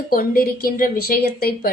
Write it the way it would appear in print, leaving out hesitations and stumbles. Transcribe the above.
கொண்டிருக்கின்ற விஷயத்தைப்.